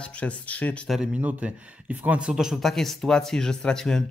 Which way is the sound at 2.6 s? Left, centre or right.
Centre.